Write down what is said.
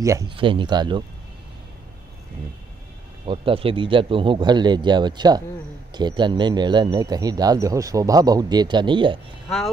यही से निकालो। ओत्ता से बीजा तुहूँ घर ले जाओ। अच्छा, खेतन में, मेड़न में कहीं डाल देहो, शोभा बहुत देता नहीं है। हाँ।